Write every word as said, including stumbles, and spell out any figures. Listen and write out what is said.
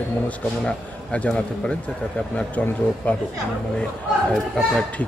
মনস্কামনা জানাতে পারেন, যাতে আপনার চন্দ্র মানে আপনার ঠিক।